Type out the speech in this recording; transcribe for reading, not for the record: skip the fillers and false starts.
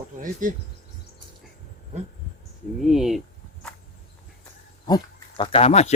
ตัวไหนติ สิมี เอาปากกามาเขีย